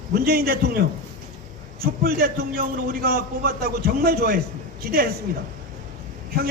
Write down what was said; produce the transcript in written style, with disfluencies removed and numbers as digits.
문재인 대통령, 촛불 대통령으로 우리가 뽑았다고 정말 좋아했습니다. 기대했습니다.